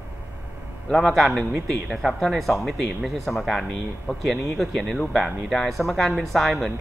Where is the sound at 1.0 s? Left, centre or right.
Centre.